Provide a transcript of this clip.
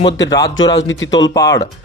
মধ্যে রাজ্য রাজনীতি তোলপাড়।